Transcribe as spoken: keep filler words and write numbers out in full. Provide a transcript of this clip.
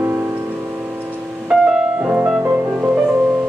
(no speech)